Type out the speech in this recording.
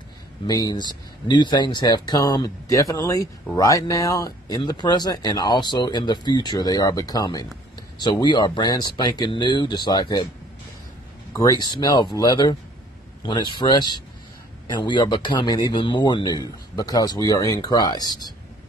Means new things have come definitely right now in the present and also in the future they are becoming. So we are brand spanking new, just like that great smell of leather when it's fresh, and we are becoming even more new because we are in Christ.